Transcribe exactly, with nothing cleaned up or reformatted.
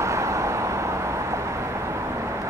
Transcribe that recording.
(no speech)